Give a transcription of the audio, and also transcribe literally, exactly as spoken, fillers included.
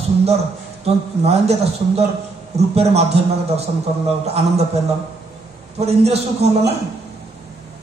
সুন্দর তোমার নয়ন দিয়ে একটা সুন্দর রূপের মাধ্যমে দর্শন করলো, একটা আনন্দ পেল, তোমার ইন্দ্রিয় সুখ হলো না?